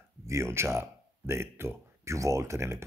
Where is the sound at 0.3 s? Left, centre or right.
Right.